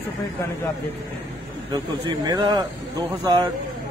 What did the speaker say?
Superhit गाने जो आप दे चुके हैं। बिल्कुल जी, मेरा 2000।